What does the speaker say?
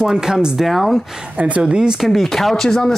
One comes down, and so these can be couches on the